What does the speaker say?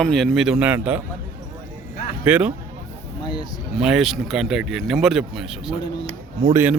8 ఉన్నాయంట. పేరు? మహేష్. మహేష్ను కాంటాక్ట్ చేయండి. నెంబర్ చెప్పు మహేష్ ఒకసారి. 38.